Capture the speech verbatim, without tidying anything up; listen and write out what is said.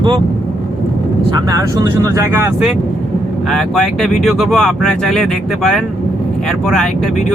সামনে আরো সুন্দর সুন্দর জায়গা আছে, কয়েকটা ভিডিও করব, আপনারা চাইলে দেখতে পারেন। এরপরে আরেকটা ভিডিও।